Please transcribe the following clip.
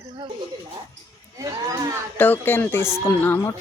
Token తీసుకున్నాము.